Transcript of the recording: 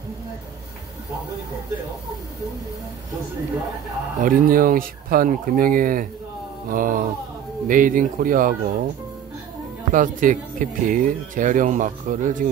어린이용 시판 금형의 Made in Korea하고 플라스틱 PP 재활용 마크를 지금.